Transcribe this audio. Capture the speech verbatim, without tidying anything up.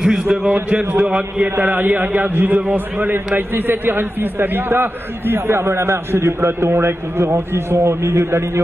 Juste devant James de Rock qui est à l'arrière, garde juste devant Small and Mighty, c'est Iron Fist Habitat qui ferme la marche du peloton. Les concurrents qui sont au milieu de la ligne.